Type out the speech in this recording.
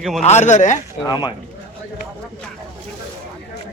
ஆறு தான். ஆமாங்க.